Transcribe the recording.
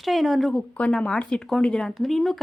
ಏನಾದರೂ ಹುಕ್ಕನ್ನು ಮಾಡಿಸಿ ಇಟ್ಕೊಂಡಿದ್ದೀರಾ ಅಂತಂದರೆ ಇನ್ನೂ.